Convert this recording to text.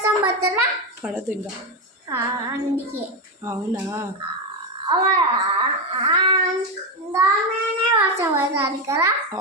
వర్షం పడుతుందా? పడదు ఇంకా. అందుకే. అవునా? దాని వర్షం పడుతుంది కదా.